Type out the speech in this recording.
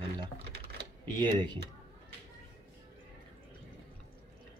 ये देखें।